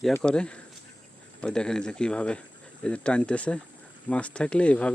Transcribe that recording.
ইয়া করে। ওই দেখেন যে কীভাবে এই যে টানতেছে, মাছ থাকলে এভাবে।